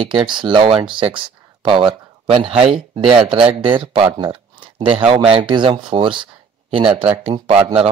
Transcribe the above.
Indicates love and sex power. When high, they attract their partner. They have magnetism force in attracting partner.